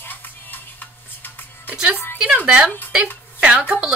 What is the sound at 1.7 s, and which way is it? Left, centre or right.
Speech, right.